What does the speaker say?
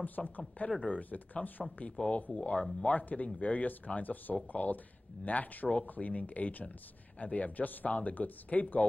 From some competitors. It comes from people who are marketing various kinds of so-called natural cleaning agents, and they have just found a good scapegoat.